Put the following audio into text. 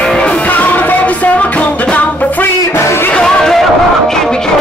Count 47, come the number 3. You gonna get a.